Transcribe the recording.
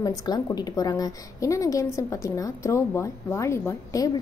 டோர்னமெண்ட்ஸ்க்கெலாம் கூட்டிகிட்டு போகிறாங்க. என்னென்ன கேம்ஸ்னு பார்த்தீங்கன்னா throw ball, volleyball, table.